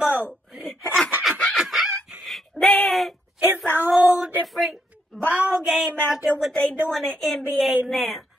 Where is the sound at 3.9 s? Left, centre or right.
Right.